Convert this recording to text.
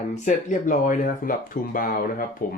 เสร็จเรียบร้อยนะฮะสำหรับ Tumbao นะครับผม